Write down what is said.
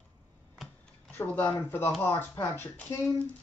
Triple diamond for the Hawks, Patrick Kane.